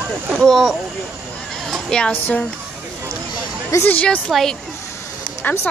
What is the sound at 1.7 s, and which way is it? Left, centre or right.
Speech, centre.